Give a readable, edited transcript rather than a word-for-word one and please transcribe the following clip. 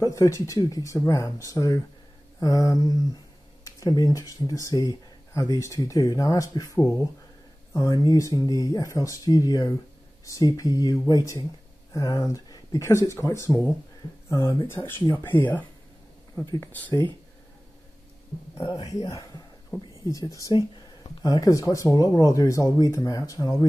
But 32 gigs of RAM, so it's going to be interesting to see how these two do. Now, as before, I'm using the FL Studio CPU weighting, and because it's quite small, it's actually up here, if you can see, here, probably easier to see. Because it's quite small, what I'll do is I'll read them out, and I'll read